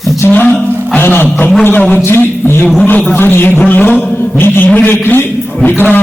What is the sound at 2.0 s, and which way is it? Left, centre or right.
Speech, left.